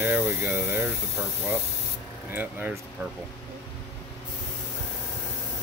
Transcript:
There we go. There's the purple. Up. Yep, there's the purple.